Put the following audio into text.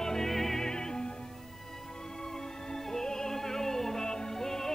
Come ora.